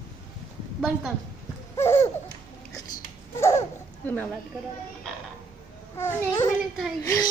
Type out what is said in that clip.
બંધ કર. હમણાં વાત કરો. અને એક મિનિટ થઈ ગઈ.